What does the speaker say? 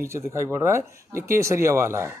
नीचे दिखाई पड़ रहा है, ये केसरिया वाला है।